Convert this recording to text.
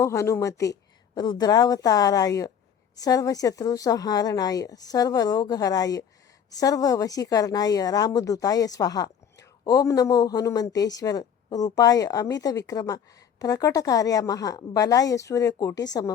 हनुमते रुद्रावताराय सर्वशत्रुसंहरणाय सर्वरोगहराय सर्ववशीकरणाय रामदूताय स्वाहा. ओम नमो हनुमंतेश्वर रूपाय अमित विक्रमा प्रकट कार्या महा बलाय सूर्यकोटी सम.